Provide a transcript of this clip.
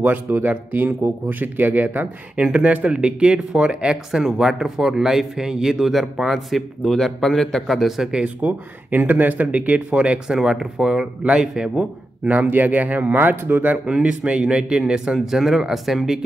वर्ष 2003 को घोषित किया गया था। International decade for action water for life है, ये 2005 से 2015 तक का दशक है, इसको international decade for action water for life है वो नाम दिया गया है। मार्च 2019 में United nation general assembly के